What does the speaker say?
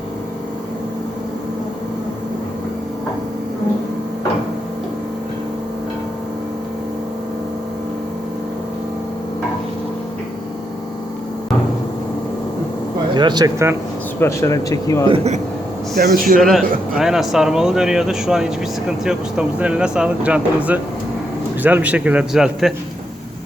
Gerçekten süper. Şöyle bir çekeyim abi. Şöyle aynen sarmalı dönüyordu. Şu an hiçbir sıkıntı yok. Ustamızın eline sağlık. Jantımızı güzel bir şekilde düzeltti.